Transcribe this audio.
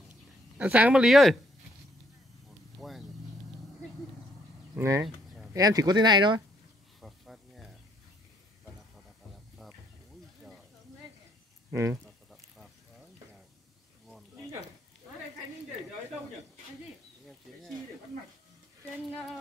Ăn sáng bác Lý ơi. Này, em chỉ có thế này thôi. Ừ. Trên.